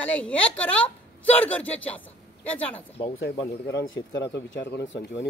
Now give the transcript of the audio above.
जाल्यार हें करप चड गरजेचें आसा हें जाणा. भाऊसाहेब बांदोडकरान शेतकारांचो विचार करून संजीवनी.